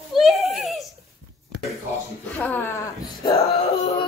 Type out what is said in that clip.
Please!